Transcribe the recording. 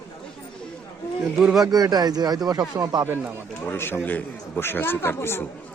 দুর্ভাগ্য এটাই যে হয়তো বা সবসময় পাবেন না আমাদের। বরের সঙ্গে বসে আছে তার কিছু।